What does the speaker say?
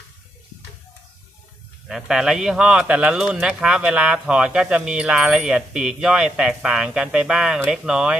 นะแต่ละยี่ห้อแต่ละรุ่นนะครับ เวลาถอดก็จะมีรายละเอียดปลีกย่อยแตกต่างกันไปบ้างเล็กน้อย